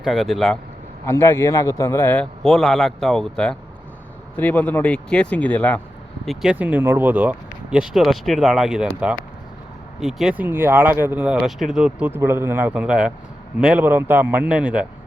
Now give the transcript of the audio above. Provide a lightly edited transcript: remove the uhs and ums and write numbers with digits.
ಆಗೋದಿಲ್ಲ. ಹಂಗಾಗಿ ಏನಾಗುತ್ತೆ ಅಂದರೆ ಹೋಲ್ ಹಾಳಾಗ್ತಾ ಹೋಗುತ್ತೆ. ತ್ರೀ ಬಂದು ನೋಡಿ, ಈ ಕೇಸಿಂಗ್ ಇದೆಯಲ್ಲ, ಈ ಕೇಸಿಂಗ್ ನೀವು ನೋಡ್ಬೋದು ಎಷ್ಟು ರಸ್ಟ್ ಹಿಡ್ದು ಹಾಳಾಗಿದೆ ಅಂತ. ಈ ಕೇಸಿಂಗ್ ಹಾಳಾಗೋದ್ರಿಂದ, ರಸ್ಟ್ ಹಿಡಿದು ತೂತು ಬೀಳೋದ್ರಿಂದ ಏನಾಗುತ್ತೆ ಅಂದರೆ ಮೇಲೆ ಬರುವಂಥ ಮಣ್ಣೇನಿದೆ.